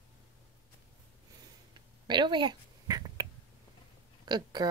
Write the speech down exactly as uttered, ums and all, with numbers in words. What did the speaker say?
Right over here. Good girl.